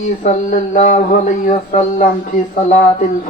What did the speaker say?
সাল্লাল্লাহু আলাইহি ওয়াসাল্লাম ফি সালাতিল।